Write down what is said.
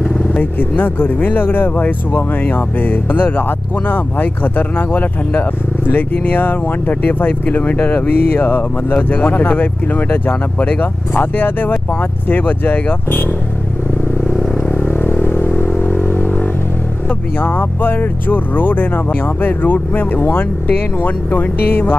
भाई कितना गर्मी लग रहा है भाई सुबह में यहाँ पे, मतलब रात को ना भाई खतरनाक वाला ठंडा। लेकिन यार 135 किलोमीटर अभी मतलब जगह 135 किलोमीटर जाना पड़ेगा। आते आते भाई 5-6 बज जाएगा। अब यहाँ पर जो रोड है ना भाई, यहाँ पे रोड में 110 120।